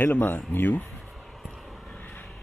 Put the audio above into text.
Helemaal nieuw.